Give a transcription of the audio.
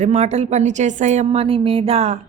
మాటలు పని చేశాయమ్మా నీ మీద.